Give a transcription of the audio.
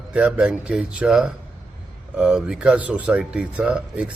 त्या बँकेच्या विकास सोसायटीचा एक.